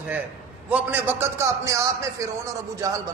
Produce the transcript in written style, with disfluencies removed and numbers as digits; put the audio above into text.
है, वो अपने वक्त का अपने आप में फिरौन और अबू जहल।